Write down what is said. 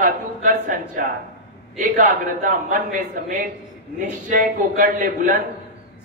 तू कर संचार। एकाग्रता मन में समेट, निश्चय को कर ले बुलंद।